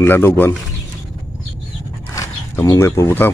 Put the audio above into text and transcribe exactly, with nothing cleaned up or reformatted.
Ladogon. Kamunggay po butang.